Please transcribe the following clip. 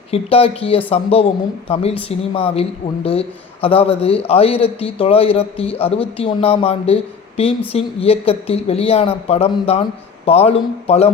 ஹிட்டாக்கிய சம்பவமும் தமிழ் சினிமாவில் உண்டு. அதாவது 1961ஆம் ஆண்டு பீம்சிங் இயக்கத்தில் வெளியான படம்தான் பாலும் பழமும்.